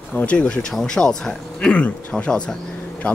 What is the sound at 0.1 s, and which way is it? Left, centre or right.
Speech, centre.